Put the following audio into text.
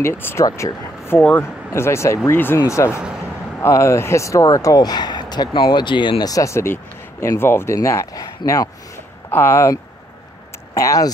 Its structure for, as I say, reasons of historical technology and necessity involved in that. Now, as